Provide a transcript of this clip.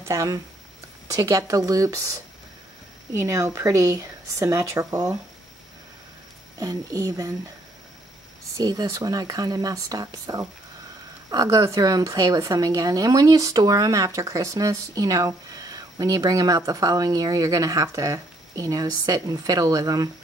Them to get the loops, you know, pretty symmetrical and even. See, this one I kind of messed up, so I'll go through and play with them again. And when you store them after Christmas, you know, when you bring them out the following year, you're going to have to, you know, sit and fiddle with them.